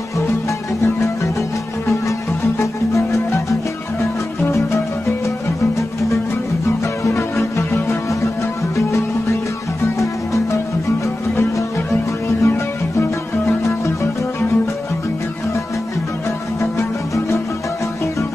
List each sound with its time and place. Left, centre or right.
0.8 s music: left
2.6 s music: left
7.2 s music: left
12.4 s music: left
16.7 s music: left